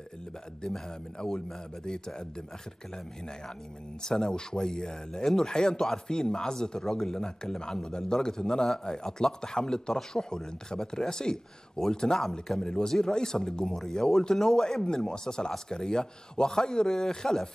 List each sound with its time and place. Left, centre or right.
0.7 s speech: centre
4.0 s a man's voice: centre